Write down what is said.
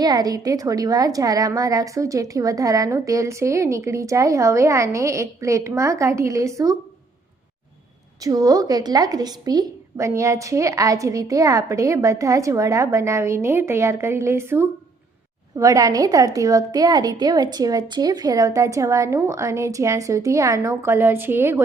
આ રીતે થોડીવાર ઝારામાં રાખશું, જેથી વધારાનું તેલ છે એ નીકળી જાય. હવે આને એક પ્લેટમાં કાઢી લેશું. જુઓ, કેટલા ક્રિસ્પી બન્યા છે. આ જ રીતે આપણે બધા જ વડા બનાવીને તૈયાર કરી લઈશું. વડાને તળતી વખતે આ રીતે વચ્ચે વચ્ચે ફેરવતા જવાનું અને જ્યાં સુધી આનો કલર છે એ